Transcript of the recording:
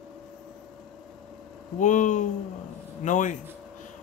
Whoa. No, wait.